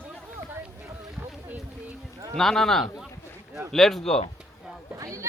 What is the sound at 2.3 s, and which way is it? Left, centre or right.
A man's voice, centre.